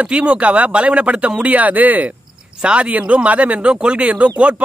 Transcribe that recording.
திமுகவை பலவீனப்படுத்த முடியாது. சாதி என்றும் மதம் என்றும் கொள்கை என்றும் கோட்பாடு.